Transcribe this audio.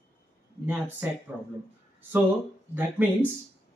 Knapsack problem. So that means